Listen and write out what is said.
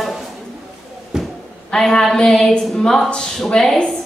I have made much ways.